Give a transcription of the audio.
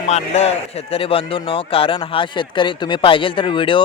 मानलं शेतकरी बंधूंनो, कारण हा शेतकरी तुम्ही पाहिजे तर व्हिडिओ.